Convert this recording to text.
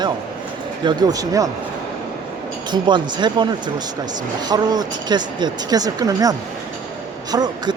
여기 오시면 두 번, 세 번을 들어올 수가 있습니다. 하루 티켓을 끊으면 하루 그.